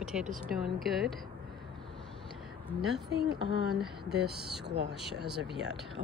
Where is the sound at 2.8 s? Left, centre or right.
Centre.